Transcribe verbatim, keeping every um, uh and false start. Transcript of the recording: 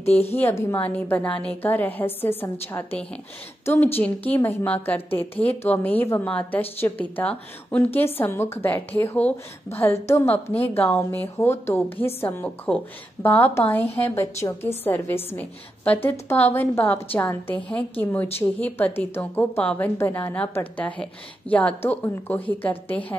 देही अभिमानी बनाने का रहस्य समझाते हैं। तुम जिनकी महिमा करते थे, त्वमेव मातश्च पिता, उनके सम्मुख बैठे हो। भल तुम अपने गांव में हो तो भी सम्मुख हो। बाप आए हैं बच्चों की सर्विस में। पतित पावन बाप जानते हैं कि मुझे ही पतितों को पावन बनाना पड़ता है, या तो उनको ही करते हैं।